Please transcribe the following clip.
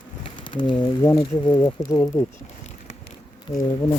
Yanıcı ve yakıcı olduğu için bunu.